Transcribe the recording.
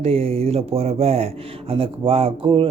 இதில் போகிறப்ப அந்த.